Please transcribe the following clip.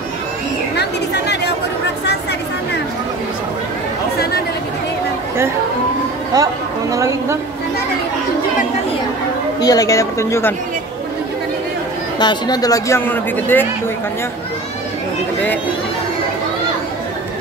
Nanti di sana ada akuarium raksasa di sana. Di sana ada lebih gede nanti. Ya. Oh, kemana lagi kita? Sana ada lagi pertunjukan kali ya? Iya, lagi ada pertunjukan. Lihat pertunjukan dulu yuk. Nah, sini ada lagi yang lebih gede tuh ikannya. Lebih gede.